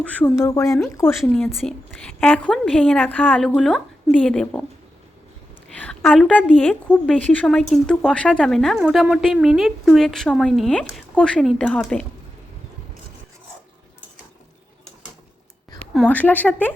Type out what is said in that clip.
সুন্দর করে আমি কষে নিয়েছি। এখন ভেঙে রাখা আলুগুলো দিয়ে দেব। আলুটা দিয়ে খুব বেশি সময় কিন্তু কষা যাবে না, মোটামুটি মিনিট দুয়েক সময় নিয়ে কষে নিতে হবে। মশলার সাথে।